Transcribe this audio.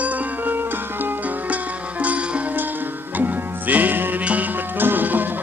စေရီပထိုး။